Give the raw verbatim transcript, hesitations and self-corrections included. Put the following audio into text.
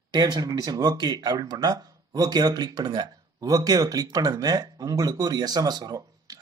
Terms and condition okay அப்படின்னு பண்ணால் ஓகேவை click பண்ணுங்கள். ஓகேவை கிளிக் பண்ணதுமே உங்களுக்கு ஒரு எஸ்எம்எஸ் வரும்.